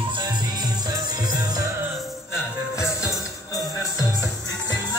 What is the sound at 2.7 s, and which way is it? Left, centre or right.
Music, centre.